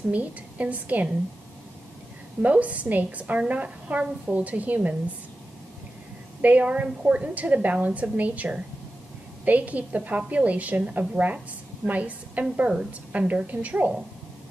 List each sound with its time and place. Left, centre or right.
0.1 s a woman's voice: centre
2.4 s a woman's voice: right
6.4 s a woman's voice: centre